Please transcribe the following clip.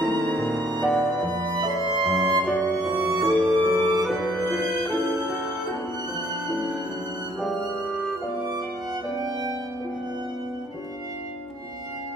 (no speech)